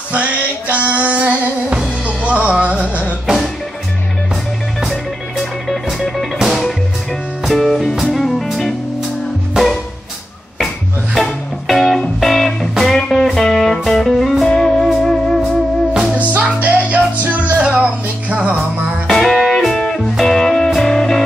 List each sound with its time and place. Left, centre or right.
0.1 s music: right
3.3 s music: centre
5.9 s music: centre
11.1 s music: centre
15.9 s music: centre
16.2 s music: right
19.0 s music: centre